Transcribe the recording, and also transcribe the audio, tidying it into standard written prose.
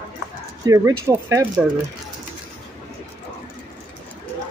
The original Fatburger.